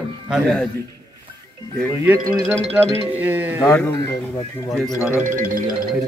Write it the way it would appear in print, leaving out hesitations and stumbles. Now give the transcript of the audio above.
हाँ जी। तो ये टूरिज्म का भी ये सारा लिया है।